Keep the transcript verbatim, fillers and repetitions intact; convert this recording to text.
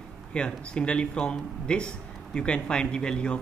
here. Similarly, from this you can find the value of.